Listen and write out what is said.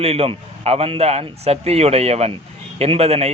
அவன்தான் சக்தியுடையவன் என்பதனை.